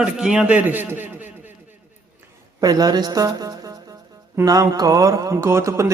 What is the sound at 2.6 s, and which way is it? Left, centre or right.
A man's voice, right.